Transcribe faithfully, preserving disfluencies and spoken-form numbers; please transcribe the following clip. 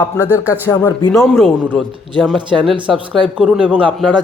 আপনাদের কাছে আমার বিনম্র অনুরোধ যে আমার চ্যানেল সাবস্ক্রাইব করুন এবং আপনারা।